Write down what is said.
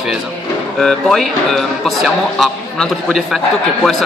Difesa. Poi passiamo a un altro tipo di effetto che può essere